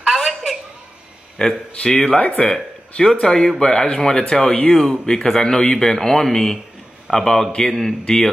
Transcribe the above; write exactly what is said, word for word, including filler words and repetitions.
How is it? It, she likes it. She'll tell you, but I just want to tell you because I know you've been on me about getting D.